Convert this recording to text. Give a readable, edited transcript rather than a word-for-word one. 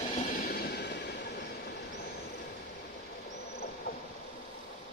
(no speech)